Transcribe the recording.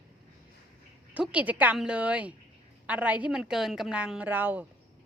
ทุกกิจกรรมเลย อะไรที่มันเกินกำลังเรา